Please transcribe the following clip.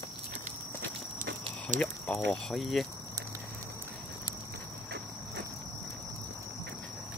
早っ。あ、早い。